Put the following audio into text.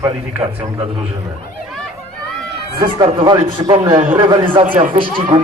Kwalifikacją dla drużyny. Wystartowali, przypomnę, rywalizacja w wyścigu.